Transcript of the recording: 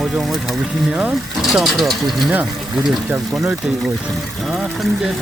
어종을 잡으시면 식당 앞으로 갖고 오시면 무료 입장권을 드리고 있습니다. 현재.